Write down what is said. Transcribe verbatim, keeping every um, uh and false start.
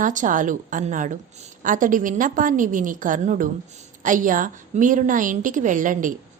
చాలు అన్నాడు. అతడి విన్నపాన్ని విని కర్ణుడు, అయ్యా, మీరు నా ఇంటికి వెళ్ళండి.